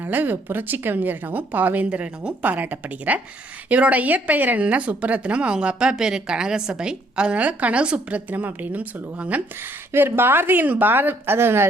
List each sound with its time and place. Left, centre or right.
0.0 s a woman's voice: right
9.9 s speech: right